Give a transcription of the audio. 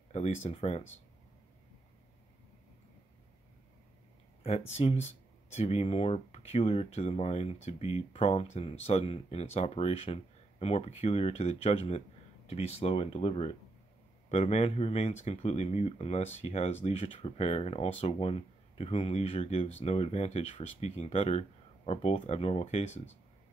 At least in France. It seems to be more peculiar to the mind to be prompt and sudden in its operation, and more peculiar to the judgment to be slow and deliberate. But a man who remains completely mute unless he has leisure to prepare, and also one to whom leisure gives no advantage for speaking better, are both abnormal cases.